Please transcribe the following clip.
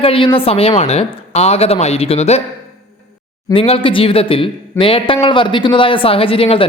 കഴിയുന്ന സമയമാണ് ആഗതമായിരിക്കുന്നത്. നിങ്ങൾക്ക് ജീവിതത്തിൽ നേട്ടങ്ങൾ വർദ്ധിക്കുന്നതായ സാഹചര്യങ്ങൾ.